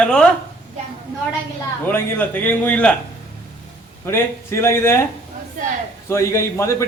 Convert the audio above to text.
ಯಾರು? ನೋಡಂಗಿಲ್ಲ. ನೋಡಂಗಿಲ್ಲ, ತೆಗೆಯಂಗೂ ಇಲ್ಲ. ನೋಡಿ, ಸೀಲಾಗಿದೆ. ಸೊ ಈಗ ಈ ಮದಪೆಟ್ಟಿಗೆ.